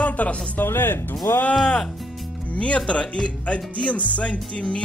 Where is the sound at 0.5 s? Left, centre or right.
Left.